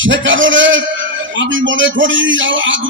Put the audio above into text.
সে কারণে আমি মনে করি।